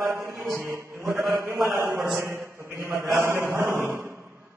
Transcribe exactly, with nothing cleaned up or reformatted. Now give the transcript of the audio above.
વાત કરીએ છીએ એ મોટા ભાગે કેમાં લાગુ પડશે? તો કે જેમાં દ્રાવ્ય ઘન હોય.